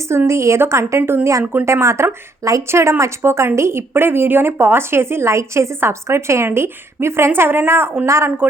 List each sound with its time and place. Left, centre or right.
0.3 s a woman's voice: right